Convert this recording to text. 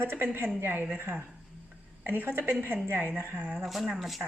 เขาจะเป็นแผ่นใหญ่เลยค่ะ อันนี้เขาจะเป็นแผ่นใหญ่นะคะ เราก็นำมาตัด